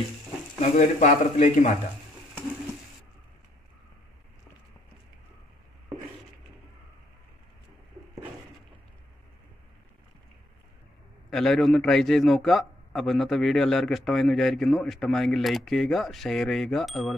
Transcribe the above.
നമുക്കൊരു പാത്രത്തിലേക്ക് മാറ്റാം. എല്ലാവരും ഒന്ന് ട്രൈ ചെയ്ത് നോക്കുക. അപ്പോൾ ഇന്നത്തെ വീഡിയോ എല്ലാവർക്കും ഇഷ്ടമായെന്ന് വിചാരിക്കുന്നു. ഇഷ്ടമായെങ്കിൽ ലൈക്ക് ചെയ്യുക, ഷെയർ ചെയ്യുക, അതുപോലെ.